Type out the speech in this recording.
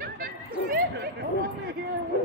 Come over here.